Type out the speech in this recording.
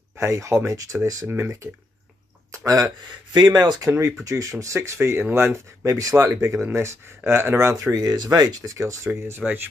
pay homage to this and mimic it. Females can reproduce from 6 feet in length, maybe slightly bigger than this, and around 3 years of age. This girl's 3 years of age.